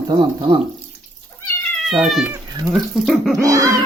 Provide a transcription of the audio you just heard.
Tamam tamam. Sakin.